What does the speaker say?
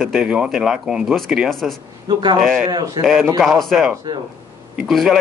Teve ontem lá com duas crianças. No carrossel. No carrossel. Inclusive ela